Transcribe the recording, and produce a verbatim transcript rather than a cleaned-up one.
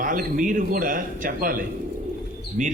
వాళ్ళకి మీరు కూడా చెప్పాలి. మీరు.